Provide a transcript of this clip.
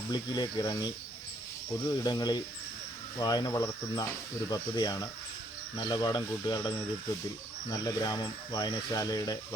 പബ്ലിക്കിലേക്ക് ഇറങ്ങി പൊതു ഇടങ്ങളിൽ വായന വളർത്തുന്ന ഒരു പദ്ധതിയാണ് നല്ലപാഠം കൂട്ടുകാരുടെ നേതൃത്വത്തിൽ നല്ല ഗ്രാമം വായനശാലയുടെ.